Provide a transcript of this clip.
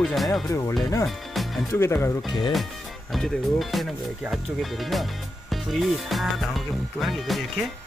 보이잖아요. 그리고 원래는 안쪽에다가 이렇게, 안쪽에 이렇게 하는 거예요. 이렇게 안쪽에 누르면 불이 싹 나오게 묻고 하는 게 있거든요. 이렇게.